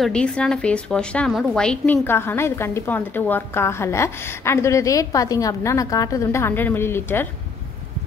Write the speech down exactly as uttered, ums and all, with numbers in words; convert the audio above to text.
So டீசெண்டான face wash தான். நம்ம வந்து ஒயிட்னிங்காகனா இது கண்டிப்பாக வந்துட்டு ஒர்க் ஆகலை. அண்ட் இதோட ரேட் பார்த்தீங்க அப்படின்னா நான் காட்டுறது வந்து hundred milli litre.